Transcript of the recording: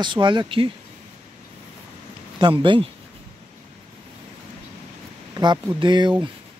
Assoalho aqui também, para poder eu